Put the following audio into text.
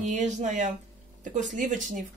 Нежная, такой сливочный.